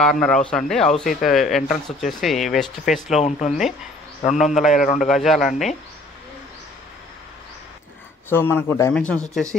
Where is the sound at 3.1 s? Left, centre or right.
Left.